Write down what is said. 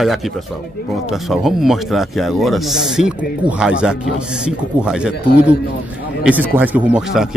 Aí aqui, pessoal. Pronto, pessoal, vamos mostrar aqui agora 5 currais aqui, ó. 5 currais, é tudo. Esses currais que eu vou mostrar aqui.